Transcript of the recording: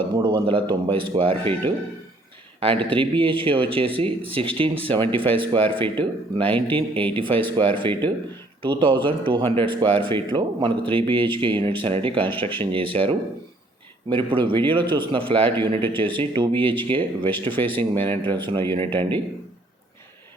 1390 square feet. And 3 BHK వచ్చేసి 1675 square feet, 1985 square feet, 2200 square ఫీట్లో మనకు 3 BHK units అనేవి construction చేశారు. మీరు ఇప్పుడు వీడియోలో చూస్తున్న ఫ్లాట్ యూనిట్ వచ్చేసి 2 BHK west facing main entrance ఉన్న యూనిట్ అండి.